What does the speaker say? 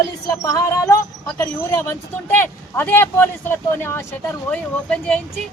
పోలీసుల పహారాలో అక్కడ యూరియా వంచుతుంటే అదే పోలీసులతోనే ఆ షటర్ ఓపెన్ చేయించి.